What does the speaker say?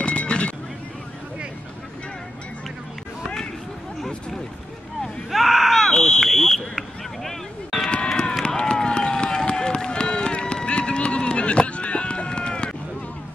Oh, it's an ace. Nathan Wilkable with the touchdown.